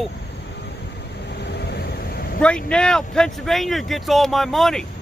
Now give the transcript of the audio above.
Right now, Pennsylvania gets all my money.